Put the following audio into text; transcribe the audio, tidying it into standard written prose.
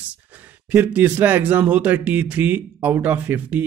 फिर तीसरा एग्ज़ाम होता है T3 out of 50।